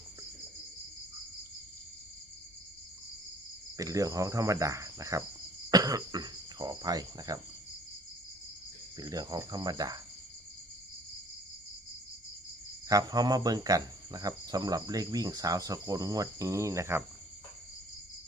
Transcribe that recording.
เป็นเรื่องของธรรมดานะครับ ขออภัยนะครับ เป็นเรื่องของธรรมดา ครับเรามาเบิ่งกันนะครับสำหรับเลขวิ่งสาวสกลงวดนี้นะครับ